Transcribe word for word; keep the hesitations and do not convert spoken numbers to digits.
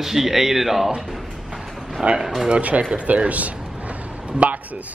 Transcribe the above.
She ate it all. All right, I'm gonna go check if there's boxes.